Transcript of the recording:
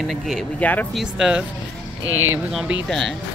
To get. We got a few stuff and we're gonna be done.